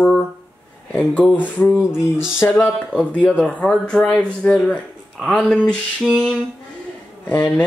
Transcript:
And go through the setup of the other hard drives that are on the machine, and